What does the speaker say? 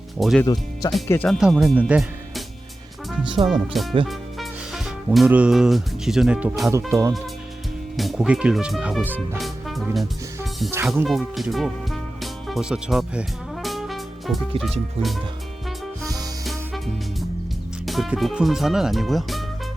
어제도 짧게 짠탐을 했는데 큰 수확은 없었고요. 오늘은 기존에 또 봐뒀던 고갯길로 지금 가고 있습니다. 여기는 지금 작은 고갯길이고 벌써 저 앞에 고갯길이 지금 보입니다. 그렇게 높은 산은 아니고요.